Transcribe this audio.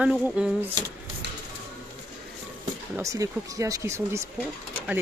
1,11 €. On a aussi les coquillages qui sont dispo. Allez,